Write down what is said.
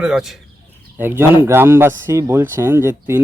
আছে। একজন গ্রামবাসী বলছেন যে তিনি।